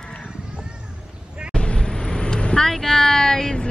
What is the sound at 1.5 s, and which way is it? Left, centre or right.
Vehicle, left.